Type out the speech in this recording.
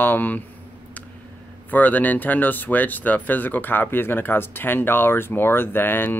For the Nintendo Switch, the physical copy is going to cost $10 more than